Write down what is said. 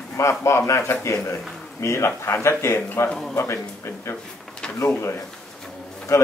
มอบอำนาจชัดเจนเลย มีหลักฐานชัดเจนว่าเป็นเจ้าเป็นลูกเลย